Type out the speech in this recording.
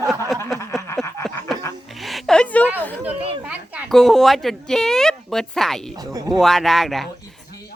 เออ สู้ เว้ากันจนลิ้นพันกัน กูหัวจนเจ็บเบิดใส่หัวนางนะ โออิชิ